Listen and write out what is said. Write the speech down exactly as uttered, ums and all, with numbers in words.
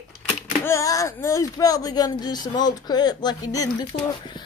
Well, I don't know, he's probably gonna do some old crap like he did before.